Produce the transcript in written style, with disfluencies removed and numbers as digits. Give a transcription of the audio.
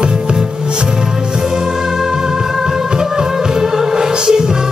声声叫着心。